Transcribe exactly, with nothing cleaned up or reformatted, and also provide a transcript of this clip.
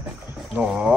No.